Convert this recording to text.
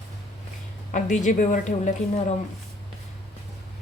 अगदी जिभेवर ठेवलं की नरम.